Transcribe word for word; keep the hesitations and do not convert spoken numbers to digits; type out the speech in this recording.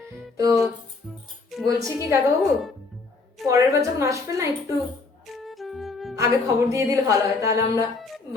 তো বলছি কি কাকাবাবু, পরের বার যখন আসবেন না একটু আগে খবর দিয়ে দিলে ভালো হয়, তাহলে আমরা।